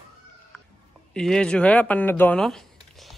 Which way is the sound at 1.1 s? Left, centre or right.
Centre.